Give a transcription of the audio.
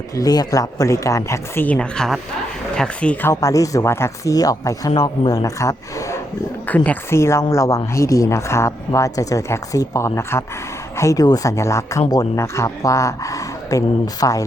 เรียกรับบริการแท็กซี่นะครับ แท็กซี่เข้าปารีสหรือว่าแท็กซี่ออกไปข้างนอกเมืองนะครับ ขึ้นแท็กซี่ต้องระวังให้ดีนะครับ ว่าจะเจอแท็กซี่ปลอมนะครับ ให้ดูสัญลักษณ์ข้างบนนะครับว่าเป็นไฟ